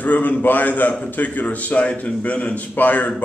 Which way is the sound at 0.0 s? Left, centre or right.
Left.